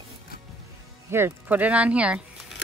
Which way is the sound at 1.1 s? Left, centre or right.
Centre.